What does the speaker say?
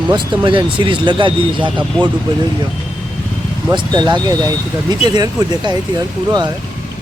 મસ્ત મજાની સિરીઝ લગાવી દીધી છે આખા બોર્ડ ઉપર, જોઈ લો, મસ્ત લાગે છે. અહીંથી તો નીચેથી હરખું દેખાય, અહીંથી હરખું ન આવે.